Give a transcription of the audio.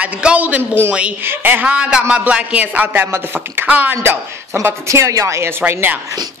The golden boy, and how I got my black ass out that motherfucking condo. So I'm about to tell y'all ass right now.